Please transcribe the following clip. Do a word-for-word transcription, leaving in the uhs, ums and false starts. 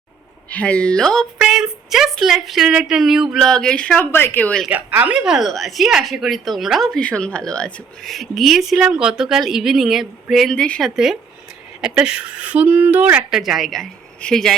Hello friends, just লাইফস্টাইলের একটা new ব্লগে সবাইকে welcome. আমি ভালো আছি, আশা করি তোমরাও ভীষণ ভালো আছো। গিয়েছিলাম গতকাল ইভিনিংয়ে ফ্রেন্ডদের সাথে একটা সুন্দর একটা জায়গায়, সেই জায়গা।